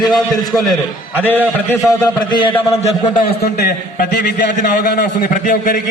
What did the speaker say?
తెలుసుకోలేరు. అదేవిధంగా ప్రతి సంవత్సరం ప్రతి ఏటా మనం జరుపుకుంటూ వస్తుంటే ప్రతి విద్యార్థిని అవగాహన వస్తుంది. ప్రతి ఒక్కరికి.